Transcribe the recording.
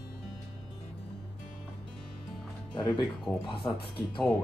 なるべくこうパサつき等。